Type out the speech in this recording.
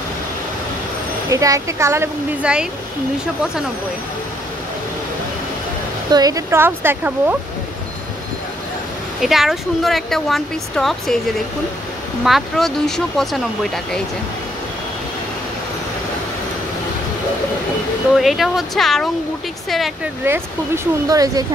এটা একটা কালার এবং ডিজাইন, 295। তো এটা টপস দেখাবো, এটা আরও সুন্দর একটা one piece tops, এই যে দেখুন, মাত্র 295 টাকা। এই যে তো এটা হচ্ছে আড়ং বুটিক্সের একটা ড্রেস, খুবই সুন্দর। এই যে।